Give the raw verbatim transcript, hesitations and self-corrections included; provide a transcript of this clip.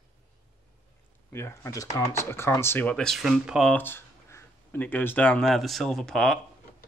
Yeah, I just can't, I can't see what this front part, when it goes down there, the silver part.